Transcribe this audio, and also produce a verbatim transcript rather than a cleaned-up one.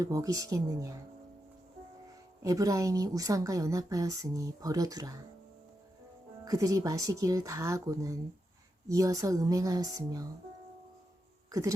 먹이시겠느냐. 에브라임이 우상과 연합하였으니 버려두라. 그들이 마시기를 다하고는 이어서 음행하였으며 그들은